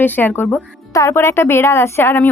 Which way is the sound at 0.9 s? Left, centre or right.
Left.